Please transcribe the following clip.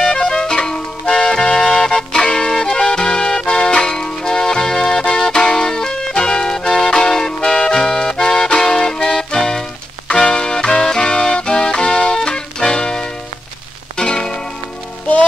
(no speech)